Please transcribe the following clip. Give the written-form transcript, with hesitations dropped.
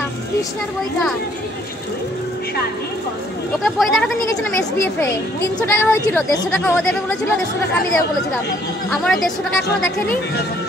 কৃষ্ণার বইটা। ওকে বই দেখাতে নিয়ে গেছিলাম SBF এ, 300 টাকা হয়েছিল, 150 টাকা ও দেবে বলেছিল, 150 টাকা আমি দেবো বলেছিলাম। আমার 150 টাকা এখনো দেখেনি।